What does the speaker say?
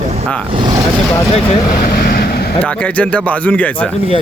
असे भाजायचे. टाकायचं आणि त्या भाजून घ्यायचा. भाजून घ्यायचं.